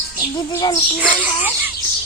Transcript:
দিদি জান কি হয়?